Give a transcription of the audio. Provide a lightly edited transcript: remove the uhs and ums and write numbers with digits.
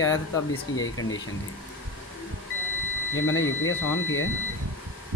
आया था तब भी इसकी यही कंडीशन थी। ये मैंने यूपीएस ऑन किया है।